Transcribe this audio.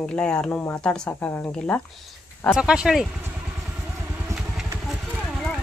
ಯಾರನ್ನೂ ಮಾತಾಡ್ಸೋಕ್ಕಾಗಂಗಿಲ್ಲ. ಸಾವಕಾಶ ಹೇಳಿ.